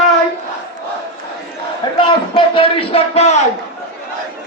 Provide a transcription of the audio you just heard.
রাজপথের ইশরাক ভাই।